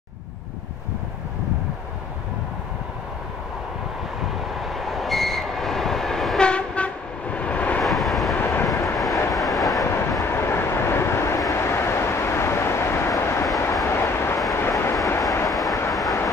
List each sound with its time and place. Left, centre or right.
4.6 s train: centre
7.8 s vehicle: centre
8.4 s vehicle: left
8.7 s vehicle: left
9.3 s train: centre
9.8 s train: left
10.2 s vehicle: left
15.9 s vehicle: centre